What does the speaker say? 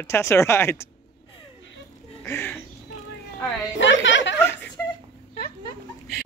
Tesseract. All right.